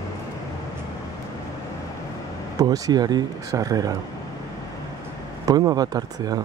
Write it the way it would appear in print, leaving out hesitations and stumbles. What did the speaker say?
Poesiari sarrera. Poema bat hartzea.